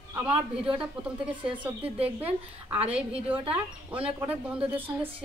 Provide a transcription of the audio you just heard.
আমার ভিডিওটা প্রথম থেকে শেষ অবধি দেখবেন, আর এই ভিডিওটা অনেক অনেক বন্ধুদের সঙ্গে।